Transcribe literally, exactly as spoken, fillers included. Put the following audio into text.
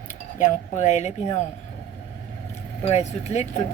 อย่างเปื่อยเลยพี่น้อง เปื่อยสุดฤทธิ์สุด